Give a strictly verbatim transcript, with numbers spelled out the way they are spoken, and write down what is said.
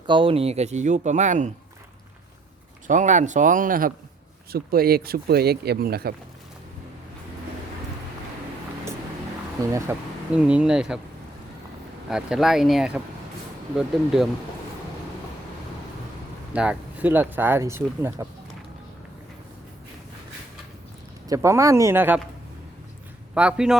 เก่านี่ก็สิอยู่ประมาณ สองล้านสองนะครับ Super X Super X M นะครับ นี่นะครับ นิ่งๆเลยครับ อาจจะไล่เนี่ยครับ รถเดิมๆดากคือรักษาที่สุดนะครับ จะประมาณนี้นะครับ ฝากพี่น้อง